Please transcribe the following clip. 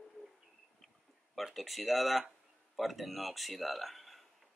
Parte oxidada, parte no oxidada.